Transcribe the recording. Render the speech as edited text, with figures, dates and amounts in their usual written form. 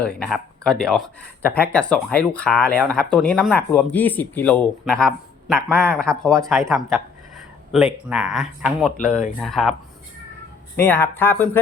เลยนะครับ ก็เดี๋ยวจะแพ็คจะส่งให้ลูกค้าแล้วนะครับ ตัวนี้น้ำหนักรวม 20 กิโลนะครับ หนักมากนะครับ เพราะว่าใช้ทำจาก เหล็กหนาทั้งหมดเลยนะครับ นี่นะครับถ้าเพื่อนๆ